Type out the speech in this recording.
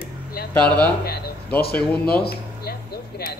Tarda 2 segundos.